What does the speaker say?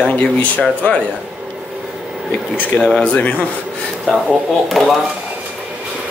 Gibi bir işaret var ya. Pek de üçgene benzemiyor. Tamam, o olan.